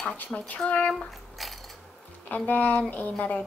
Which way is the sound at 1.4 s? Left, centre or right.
Centre.